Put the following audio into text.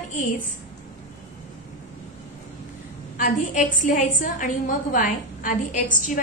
Is आधी x लिहायचं आणि मग वाय. आधी एक्सची.